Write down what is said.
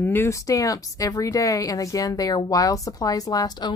New stamps every day, and again, they are while supplies last only.